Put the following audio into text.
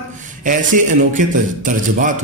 ऐसे अनोखे तजुर्बात।